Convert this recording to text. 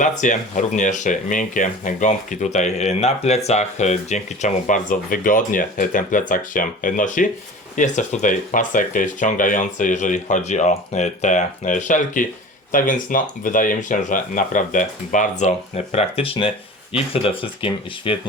Również miękkie gąbki tutaj na plecach, dzięki czemu bardzo wygodnie ten plecak się nosi. Jest też tutaj pasek ściągający, jeżeli chodzi o te szelki. Tak więc no, wydaje mi się, że naprawdę bardzo praktyczny i przede wszystkim świetnie.